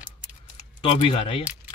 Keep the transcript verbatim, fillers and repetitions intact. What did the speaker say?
तो अभी खा रहा है ये।